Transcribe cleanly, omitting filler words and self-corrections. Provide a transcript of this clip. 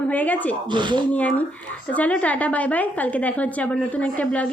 হয়ে গেছে, ভেজেই নিই আমি। তো চলো tata, bye bye, কালকে দেখা হচ্ছে আবার নতুন একটা ব্লগে।